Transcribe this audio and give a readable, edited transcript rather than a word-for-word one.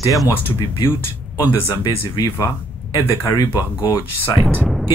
Dam was to be built on the Zambezi River at the Kariba Gorge site.